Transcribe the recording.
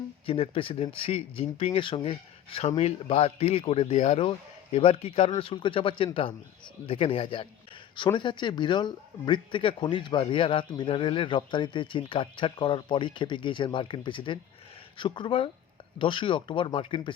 চীনের president Xi জিনপিংয়ের সঙ্গে সামিল বাতিল করে দেওয়ারও এবার কী কারণে শুল্ক চাপাচ্ছেন ট্রাম্প, দেখে নেওয়া যাক। শোনা যাচ্ছে, বিরল মৃত্তিকা খনিজ বা রেয়ার আর্থ মিনারেলের রপ্তানিতে চীন কাটছাট করার পরই খেপে গিয়েছেন মার্কিন প্রেসিডেন্ট। শুক্রবার 10ই অক্টোবর মার্কিন